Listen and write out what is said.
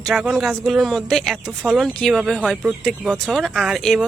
Dragon গাছগুলোর মধ্যে এত ফলন কিভাবে হয় প্রত্যেক বছর, আর।